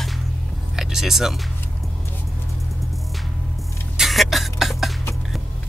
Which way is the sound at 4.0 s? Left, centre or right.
Centre.